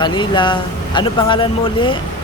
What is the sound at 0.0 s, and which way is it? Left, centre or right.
Speech, centre.